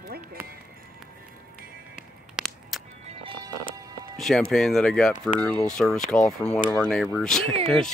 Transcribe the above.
Champagne that I got for a little service call from one of our neighbors.